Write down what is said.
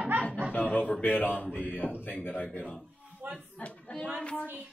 Don't overbid on the thing that I bid on. Once he